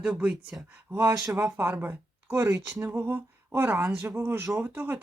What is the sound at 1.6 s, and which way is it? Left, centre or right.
Speech, right.